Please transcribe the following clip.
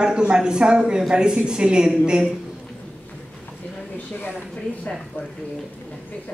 Parto humanizado, que me parece excelente. Que no le llega a las presas porque las presas.